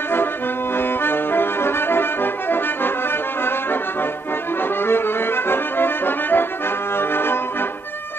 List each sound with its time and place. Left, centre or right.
0.7 s music: left
4.8 s accordion: left
7.0 s music: left